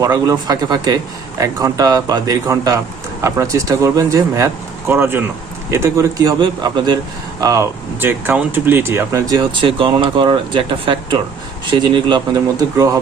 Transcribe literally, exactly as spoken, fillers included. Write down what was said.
পড়াগুলোর ফাঁকে ফাঁকে এক ঘন্টা বা দেড় ঘন্টা আপনারা চেষ্টা করবেন যে ম্যাথ করার জন্য। এতে করে কি হবে, আপনাদের আহ, যে কাউন্টেবিলিটি, আপনার যে হচ্ছে গণনা করার যে একটা ফ্যাক্টর, সেই জিনিসগুলো আপনাদের মধ্যে গ্রো হবে।